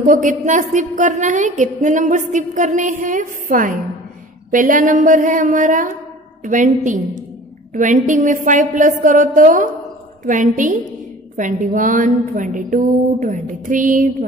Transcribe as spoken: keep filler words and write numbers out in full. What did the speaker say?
हमको कितना स्किप करना है, कितने नंबर स्किप करने हैं? फाइव। पहला नंबर है हमारा ट्वेंटी। ट्वेंटी में फाइव प्लस करो तो twenty, twenty one, twenty two, twenty three.